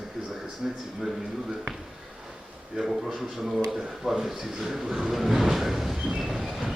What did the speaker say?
Захисниці, мирні люди. Я попрошу вшанувати пам'ять всіх загиблих хвилиною мовчання.